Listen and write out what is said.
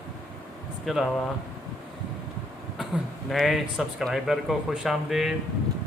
इसके अलावा नए सब्सक्राइबर को खुश आमदीद।